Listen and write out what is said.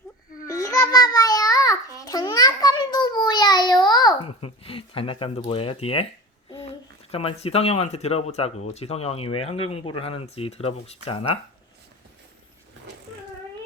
이거 봐봐요. 장난감도 보여요. 장난감도 보여요, 뒤에? 응. 잠깐만 지성형한테 들어보자고. 지성형이 왜 한글 공부를 하는지 들어보고 싶지 않아?